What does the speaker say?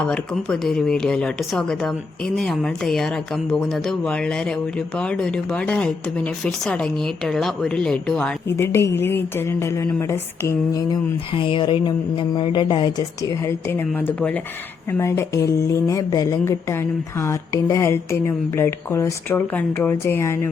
അവർക്കും പുതിയൊരു വീഡിയോയിലോട്ട് സ്വാഗതം. ഇന്ന് നമ്മൾ തയ്യാറാക്കാൻ പോകുന്നത് വളരെ ഒരുപാട് ഒരുപാട് ഹെൽത്ത് ബെനിഫിറ്റ്സ് അടങ്ങിയിട്ടുള്ള ഒരു ലഡുവാണ്. ഇത് ഡെയിലി കഴിച്ചാലുണ്ടല്ലോ നമ്മുടെ സ്കിന്നിനും ഹെയറിനും നമ്മളുടെ ഡൈജസ്റ്റീവ് ഹെൽത്തിനും അതുപോലെ നമ്മളുടെ എല്ലിന് ബലം കിട്ടാനും ഹാർട്ടിൻ്റെ ഹെൽത്തിനും blood cholesterol control ചെയ്യാനും.